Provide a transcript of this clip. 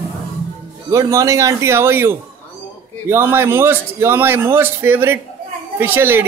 Good morning, auntie. How are you? You are my most favorite fisher lady.